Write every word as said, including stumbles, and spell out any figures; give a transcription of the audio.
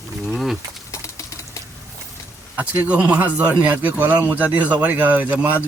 আজকে কেউ মাছ ধরেনি, আজকে কলার মোচা দিয়ে সবারই খাওয়া হয়েছে মাছ।